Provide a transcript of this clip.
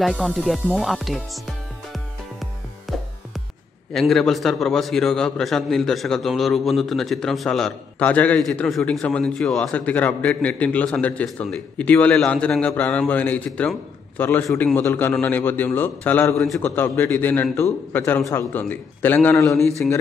Icon to get more updates. Young rebel star Prabhas హీరోగా ప్రశాంత్ నీల్ దర్శకత్వంలో రూపొందుతున్న చిత్రం సలార్. తాజాగా ఈ చిత్రం షూటింగ్ సంబంధించి ఓ ఆసక్తికర అప్డేట్ నెట్టింట్లో సందడి చేస్తుంది. ఇటీవలే లాంఛనంగా ప్రారంభమైన ఈ చిత్రం త్వరలో షూటింగ్ మొదలు కానున్న నేపథ్యంలో సలార్ గురించి కొత్త అప్డేట్ ఇదేనంటూ ప్రచారం సాగుతోంది. తెలంగాణలోని సింగరేణి.